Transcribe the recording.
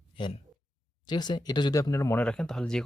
N, ঠিক আছে? এটা যদি আপনারা মনে রাখেন তাহলে যে